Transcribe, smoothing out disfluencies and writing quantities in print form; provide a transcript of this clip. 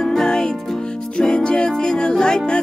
Night, strangers in the light.